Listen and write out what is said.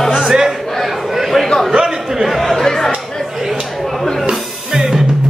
See? Run it to me. Maybe.